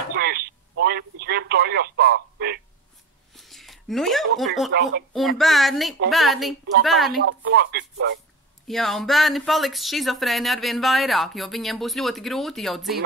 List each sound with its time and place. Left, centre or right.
0.1 s telephone: right
3.3 s a sound: centre
4.7 s speech: right
5.4 s speech: centre
7.2 s speech: right
8.6 s speech: centre